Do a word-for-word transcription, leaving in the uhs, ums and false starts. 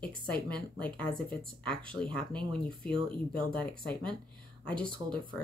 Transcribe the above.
excitement, like as if it's actually happening. When you feel, you build that excitement. I just hold it for